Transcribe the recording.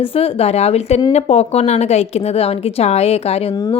രാവിലെ തന്നെ പോപ്കോണാണ് കഴിക്കുന്നത്. അവനക്ക് ചായ കാര്യമൊന്നും.